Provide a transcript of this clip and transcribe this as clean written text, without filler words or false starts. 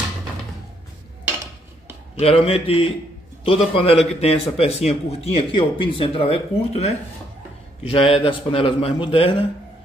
Geralmente toda panela que tem essa pecinha curtinha aqui, ó, o pino central é curto, né? Que já é das panelas mais modernas.